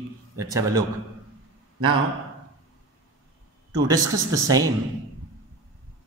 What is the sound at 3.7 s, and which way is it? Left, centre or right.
A man's voice, centre.